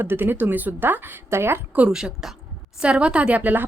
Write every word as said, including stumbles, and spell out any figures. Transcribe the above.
पद्धतीने तुम्ही सुद्धा तयार करू शकता. सर्वात आधी आपल्याला हा